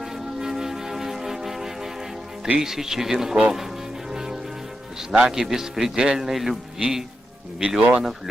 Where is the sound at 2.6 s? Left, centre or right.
Centre.